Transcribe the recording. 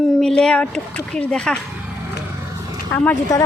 মিলে টুকটুকির দেখা। আমার জুতাটা।